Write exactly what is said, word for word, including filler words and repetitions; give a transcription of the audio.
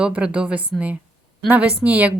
Добре до весни. Навесні, як